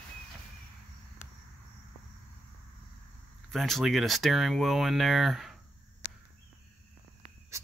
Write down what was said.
Eventually get a steering wheel in there.